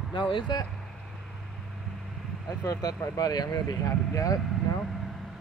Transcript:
No, is that? I swear if that's my buddy, I'm gonna be happy. Yeah? No?